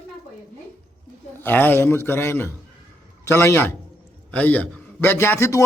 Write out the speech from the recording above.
હા, એમ જ કરાય ને. ચાલ, અહીંયા આય, અહીંયા બે ક્યાંથી તું.